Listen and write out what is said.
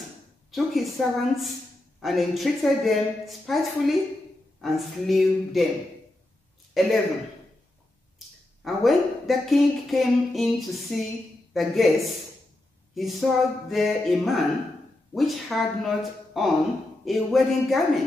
Took his servants and entreated them spitefully and slew them. 11. And when the king came in to see the guests, he saw there a man which had not on a wedding garment.